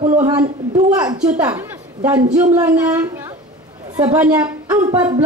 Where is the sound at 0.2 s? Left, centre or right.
Centre.